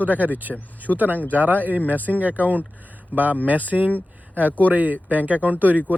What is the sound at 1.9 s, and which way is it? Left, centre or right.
Speech, right.